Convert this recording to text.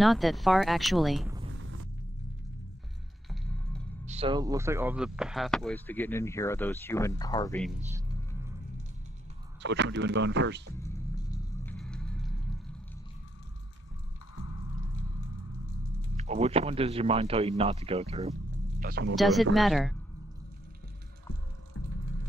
Not that far actually. So, it looks like all the pathways to getting in here are those human carvings. So which one do you want to go in first? Well, which one does your mind tell you not to go through? That's one we'll go in Does it first. matter?